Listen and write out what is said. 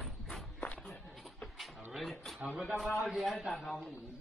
他们干嘛去？打招呼。